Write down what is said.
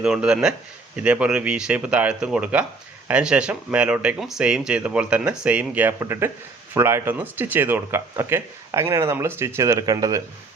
കൊണ്ട് തന്നെ ഇതേപോലെ ഒരു വി ഷേപ്പ് താഴത്തും കൊടുക്കുക. അതിനുശേഷം മേലോട്ടേക്കും സെയിം ചെയ്ത പോലെ തന്നെ സെയിം ഗ്യാപ്പ് ഇട്ടിട്ട് ഫുള്ളായിട്ടൊന്ന് സ്റ്റിച്ച് ചെയ്ത് കൊടുക്കുക. ഓക്കെ, അങ്ങനെയാണ് നമ്മൾ സ്റ്റിച്ച് ചെയ്തെടുക്കേണ്ടത്.